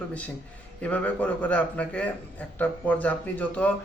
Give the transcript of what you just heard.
Machine. এভাবে করে করে আপনাকে একটা পর্যায়ে আপনি যত